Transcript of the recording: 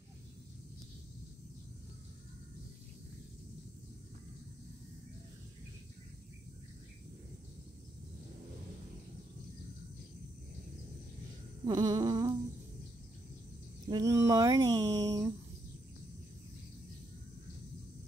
Good morning.